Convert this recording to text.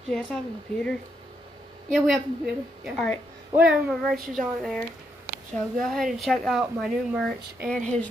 Do you guys have a computer? Yeah, we have a computer. Yeah. Alright. Whatever, my merch is on there. So go ahead and check out my new merch and his